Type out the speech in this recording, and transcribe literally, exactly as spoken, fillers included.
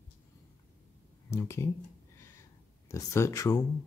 Okay, the third row.